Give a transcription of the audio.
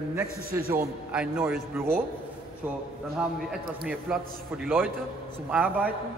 Nächste Saison ein neues Büro. So, dann haben wir etwas mehr Platz für die Leute zum Arbeiten.